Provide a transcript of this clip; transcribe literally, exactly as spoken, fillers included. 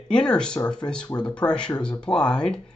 Inner surface where the pressure is applied.